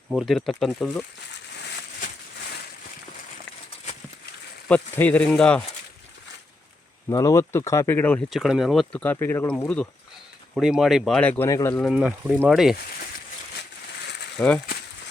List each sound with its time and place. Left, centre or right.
0.1 s speech: centre
1.5 s a sound: left
4.7 s speech: centre
7.1 s speech: centre
11.9 s speech: centre
14.3 s speech: centre